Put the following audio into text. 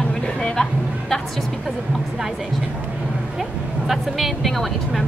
In flavour. That's just because of oxidisation. Okay, so that's the main thing I want you to remember.